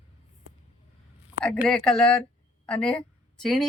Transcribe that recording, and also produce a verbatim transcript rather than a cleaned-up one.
આ grey colour અને ઝીણી.